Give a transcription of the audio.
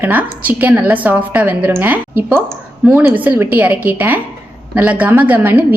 Chicken நல்லா சாஃப்டாக வெந்துருங்க. இப்போது 3 விசில் விட்டு இறக்கிட்டேன். நல்லா கம கமன்னு.